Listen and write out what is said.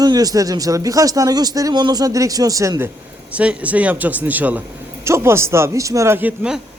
Göstereceğim inşallah. Birkaç tane göstereyim, ondan sonra direksiyon sende. Sen yapacaksın inşallah. Çok basit abi, hiç merak etme.